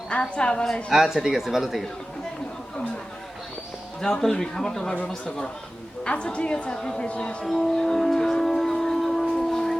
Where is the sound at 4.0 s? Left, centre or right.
Centre.